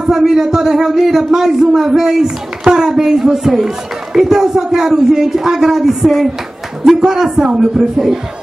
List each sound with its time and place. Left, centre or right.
0.2 s a man's voice: centre